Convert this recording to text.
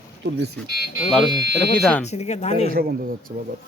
তোর দিছি। 1200। এটা কি ধান? 1300 পর্যন্ত যাচ্ছে বাজার।